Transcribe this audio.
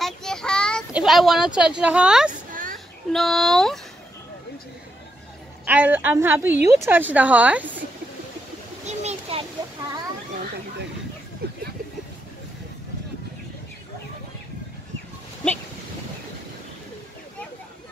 Touch the horse? If I want to touch the horse? No. I'm happy you touch the horse. Give me touch the horse. Make.